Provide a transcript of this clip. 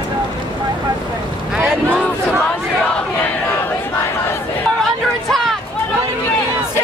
And move to Montreal, Canada with my husband. Are under attack. What do we do?